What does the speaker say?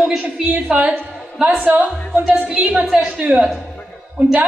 Biologische Vielfalt, Wasser und das Klima zerstört. Und